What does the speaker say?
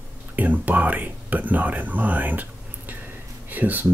in body but not in mind, his